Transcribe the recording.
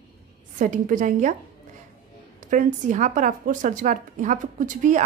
Setting पे जाएंगे आप। फ्रेंड्स, यहाँ पर आपको सर्च बार, यहाँ पर कुछ भी।